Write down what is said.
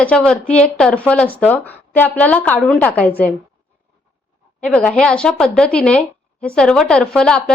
त्याच्यावरती एक टरफल असतं, ते आपल्याला काढून टाकायचं आहे. हे बघा, हे अशा पद्धतीने हे सर्व टरफल आपल्याला.